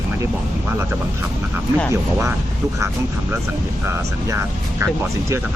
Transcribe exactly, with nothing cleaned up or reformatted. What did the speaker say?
ไม่ได้บอกถึงว่าเราจะบังคับนะครับ ไม่เกี่ยวกับว่าลูกค้าต้องทำแล้วสัญญาเอ่อสัญญาการขอสินเชื่อจะ